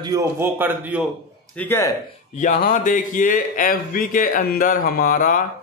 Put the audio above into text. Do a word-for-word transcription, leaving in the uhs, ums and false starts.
दियो, वो कर दियो, ठीक है। यहां देखिए एफ बी के अंदर हमारा।